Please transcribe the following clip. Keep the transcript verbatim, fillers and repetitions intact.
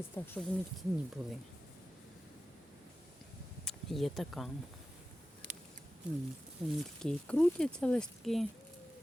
Так, щоб вони в тіні були. Є така. М, Вони такі крутяться листки.